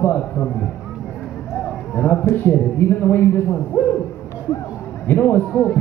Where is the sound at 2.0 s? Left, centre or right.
Left.